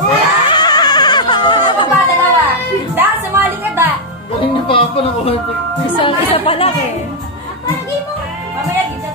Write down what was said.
Dalawa pa, dalawa. Da, sumali ka da. Galing ni Papa na kuha. Isa pa lang eh. Mamaya.